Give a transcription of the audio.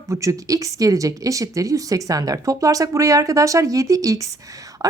4,5x gelecek eşittir 184. Toplarsak burayı arkadaşlar 7x.